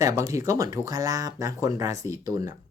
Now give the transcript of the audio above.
แต่บางทีก็เหมือนทุกขลาภนะ คนราศีตุลอะ